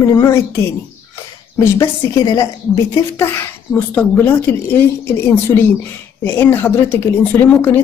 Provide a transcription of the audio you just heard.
من النوع التاني. مش بس كده، لا، بتفتح مستقبلات الانسولين، لأن حضرتك الانسولين ممكن.